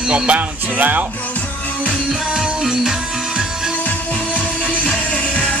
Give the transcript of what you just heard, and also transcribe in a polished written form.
Gonna balance it out.